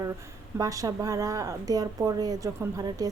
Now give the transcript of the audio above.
বাসা ভাড়া দেওয়ার পরে যখন ভাড়াটিয়া।